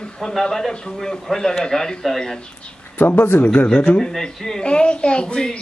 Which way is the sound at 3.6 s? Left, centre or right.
Left.